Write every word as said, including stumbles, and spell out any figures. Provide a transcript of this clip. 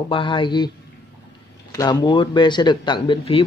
ba hai gi ga bai là mua u ét bê sẽ được tặng miễn phí.